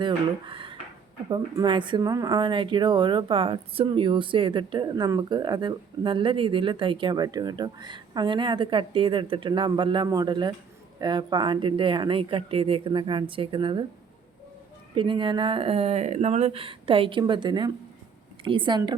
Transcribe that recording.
ഉള്ളൂ. അപ്പം മാക്സിമം ആ നൈറ്റിയുടെ ഓരോ പാർട്സും യൂസ് ചെയ്തിട്ട് നമുക്ക് അത് നല്ല രീതിയിൽ തയ്ക്കാൻ പറ്റും കേട്ടോ. അങ്ങനെ അത് കട്ട് ചെയ്തെടുത്തിട്ടുണ്ട്. അമ്പർല മോഡൽ പാൻറ്റിന്റെയാണ് ഈ കട്ട് ചെയ്തേക്കുന്നത്, കാണിച്ചേക്കുന്നത്. പിന്നെ ഞാൻ നമ്മൾ തയ്ക്കുമ്പോഴത്തേന് ഈ സെൻറ്റർ